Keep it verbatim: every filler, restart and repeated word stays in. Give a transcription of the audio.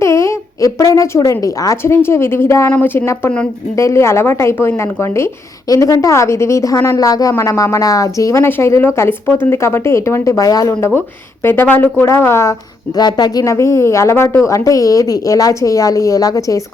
అంటే ఎప్పుడైనా చూడండి, ఆచరించే విధి విధానము చిన్నప్పటి నుండి అలవాటు అయిపోయింది అనుకోండి, ఎందుకంటే ఆ విధి విధానం లాగా మన మన జీవన శైలిలో కలిసిపోతుంది కాబట్టి ఎటువంటి భయాలు ఉండవు. పెద్దవాళ్ళు కూడా తగినవి అలవాటు, అంటే ఏది ఎలా చేయాలి, ఎలాగ చేసుకో.